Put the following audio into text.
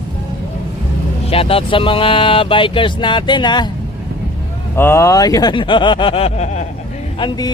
Shoutout sa mga bikers natin ha. Oh, yun. Andi.